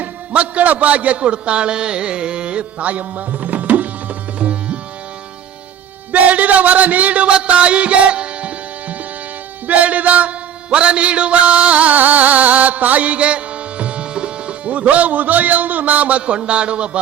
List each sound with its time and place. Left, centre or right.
0.0 s a man's voice: right
4.4 s tabla: right
6.1 s a sound: right
9.6 s music: right